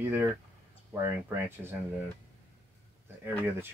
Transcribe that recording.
Be there, wiring branches in the area that